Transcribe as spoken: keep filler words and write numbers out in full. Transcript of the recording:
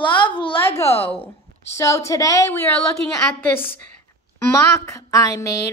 Love Lego. So today we are looking at this M O C I made.